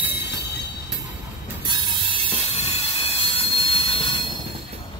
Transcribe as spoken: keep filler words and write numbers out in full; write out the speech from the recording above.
(no speech)